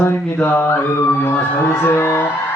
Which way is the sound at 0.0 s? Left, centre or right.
Left.